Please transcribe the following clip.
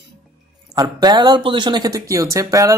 Are parallel পজিশনের ক্ষেত্রে কি হচ্ছে? প্যারালাল